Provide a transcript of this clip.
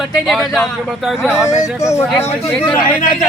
બતાવી દે કે બતાવી દે. હવે છે કે.